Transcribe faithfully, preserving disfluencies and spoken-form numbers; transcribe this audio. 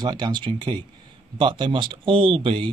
Like downstream key, but they must all be.